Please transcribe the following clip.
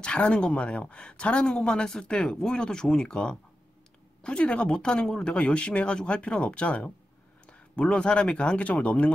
잘하는 것만 해요. 잘하는 것만 했을 때 오히려 더 좋으니까 굳이 내가 못하는 거를 내가 열심히 해가지고 할 필요는 없잖아요. 물론 사람이 그 한계점을 넘는